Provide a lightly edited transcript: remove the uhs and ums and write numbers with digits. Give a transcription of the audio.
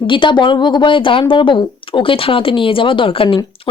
গীতা বড়বাবুকে বলে, দাঁড়ান বড়বাবু, ওকে থানাতে নিয়ে যাওয়ার দরকার নেই।